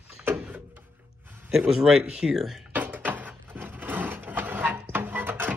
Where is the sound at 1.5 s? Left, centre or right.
Centre.